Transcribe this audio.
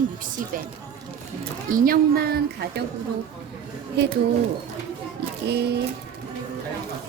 60엔. 인형만 가격으로 해도 이게.